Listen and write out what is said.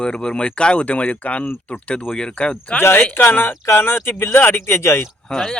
बरं बरं म्हणजे काय होते, म्हणजे कान तुटतात वगैरे काय होतं? जाहीत काना काना ती बिल्ल अडकते जाहीत.